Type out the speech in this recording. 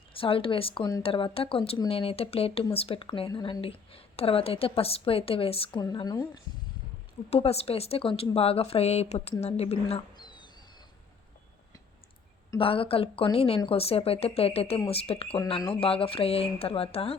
Salt వేసుకున్న తర్వాత కొంచెం నేనైతే ప్లేట్ మూసిపెట్టుకున్నానండి. తర్వాత అయితే పసుపు అయితే వేసుకున్నాను. ఉప్పు పసుపు వేస్తే కొంచెం బాగా ఫ్రై అయిపోతుందండి బిన్న. బాగా కలుపుకొని నేను కొద్దిసేపు అయితే ప్లేట్ అయితే మూసిపెట్టుకున్నాను. బాగా ఫ్రై అయిన తర్వాత.